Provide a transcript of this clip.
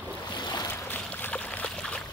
(no speech)